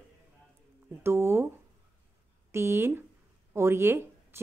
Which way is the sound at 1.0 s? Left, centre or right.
Right.